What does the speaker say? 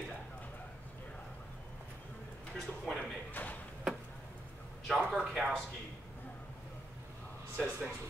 That. Here's the point I'm making. John Garkowski says things with